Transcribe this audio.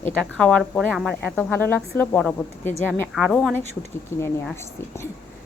এটা খাওয়ার পরে আমার এত ভালো লাগছিল, পরবর্তীতে যে আমি আরও অনেক শুটকি কিনে নিয়ে আসছি।